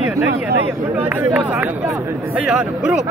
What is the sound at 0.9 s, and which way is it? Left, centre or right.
Speech, centre.